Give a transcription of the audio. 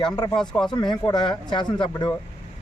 Under pass కోసం మేము కూడా శాసనసభ్యుడు.